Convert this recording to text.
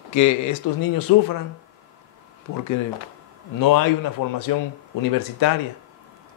Que estos niños sufran porque no hay una formación universitaria.